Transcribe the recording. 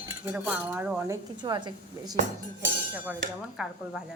যেরকম আমারও অনেক কিছু আছে বেশি বেশি খেতে ইচ্ছা করে, যেমন কারকল ভাজা।